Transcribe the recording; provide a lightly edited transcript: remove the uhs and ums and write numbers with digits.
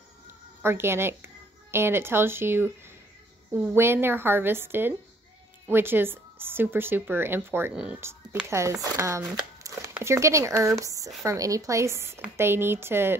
Organic, and it tells you when they're harvested, which is super, super important because if you're getting herbs from any place, they need to